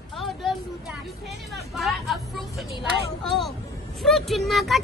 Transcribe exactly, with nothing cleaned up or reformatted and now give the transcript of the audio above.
Oh, don't do that. You can't even buy a fruit for me, like. Oh, oh. Fruit in my.